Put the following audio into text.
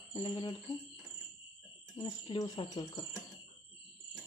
എന്തെങ്കിലും എടുത്ത് ഇങ്ങനെ ലൂസാക്കി വെക്കുക.